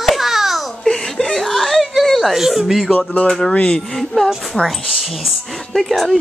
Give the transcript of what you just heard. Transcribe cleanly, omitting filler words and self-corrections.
Oh. I ain't like Smeagol the Lord of the Ring. My precious. Look at her.